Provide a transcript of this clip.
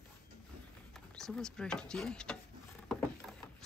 Sowas bräuchte die echt.